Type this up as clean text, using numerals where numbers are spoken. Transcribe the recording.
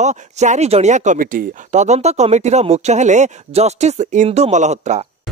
4 ଜଣିଆ କମିଟି। ତଦନ୍ତ କମିଟିର ମୁଖ୍ୟ ହେଲେ ଜଷ୍ଟିସ୍ ଇନ୍ଦୁ ମଲହୋତ୍ରା।